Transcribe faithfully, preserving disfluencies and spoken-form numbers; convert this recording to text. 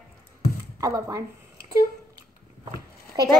I love lime. Two. Okay, so.